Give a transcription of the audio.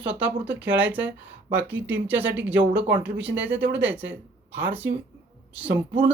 स्वतःपुरतं खेळायचं आहे, बाकी टीमच्यासाठी जेवढं कॉन्ट्रीब्युशन द्यायचं आहे तेवढं द्यायचं आहे. फारशी संपूर्ण.